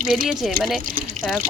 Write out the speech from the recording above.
বেরিয়েছে, মানে।